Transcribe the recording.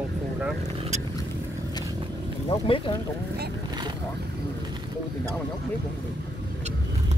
Phù lắm. Mình nhốt miết nó cũng khoảng nuôi từ nhỏ mà nhốt miết cũng được.